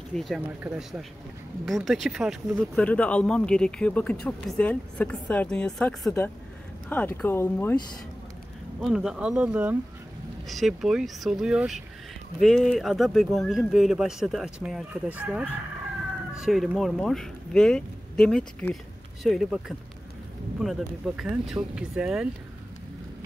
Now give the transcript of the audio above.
Ekleyeceğim arkadaşlar. Buradaki farklılıkları da almam gerekiyor. Bakın çok güzel sakız sardunya saksıda harika olmuş. Onu da alalım. Şeboy soluyor ve ada begonvilin böyle başladı açmaya arkadaşlar. Şöyle mor mor ve demet gül. Şöyle bakın. Buna da bir bakın. Çok güzel.